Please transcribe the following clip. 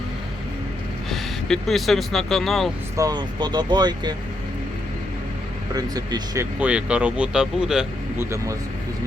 Підписуємось на канал, ставимо вподобайки. В принципі, ще кое-яка робота буде. Будемо.